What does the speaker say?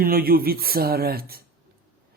Вільною від сигарет.